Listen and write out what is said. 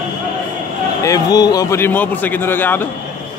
Et vous, un petit mot pour ceux qui nous regardent?